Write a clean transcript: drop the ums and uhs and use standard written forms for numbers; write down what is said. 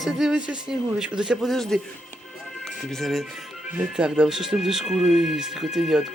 Це дивиться Снігурочку. Дося, подожди. Тобі зараз не так, да, що ж ти будеш шкурою їсти, котенятку?